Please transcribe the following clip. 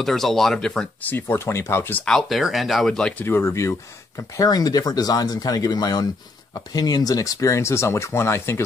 There's a lot of different C420 pouches out there, and I would like to do a review comparing the different designs and kind of giving my own opinions and experiences on which one I think is